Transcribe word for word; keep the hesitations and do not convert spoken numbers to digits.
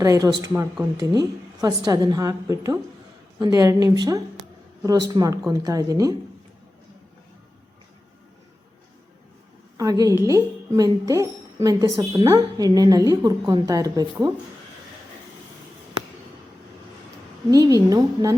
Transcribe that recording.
Dry roast ಮಾಡ್ಕೊತೀನಿ. First ಅದನ್ನು ಹಾಕಿಬಿಟ್ಟು ಒಂದು ಎರಡು ನಿಮಿಷ ರೋಸ್ಟ್ ಮಾಡ್ಕೊತಾ ಇದ್ದೀನಿ. ಹಾಗೆ ಇಲ್ಲಿ ಮೆಂತೆ ಮೆಂತೆ ಸೊಪ್ಪನ್ನು ಎಣ್ಣೆಯಲ್ಲಿ ಹುರ್ಕೊತಾ ಇರಬೇಕು. ನೀವಿನ್ನು ನನ್ನ.